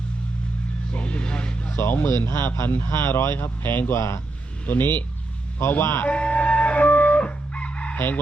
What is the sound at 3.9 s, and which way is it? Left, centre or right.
Speech, left.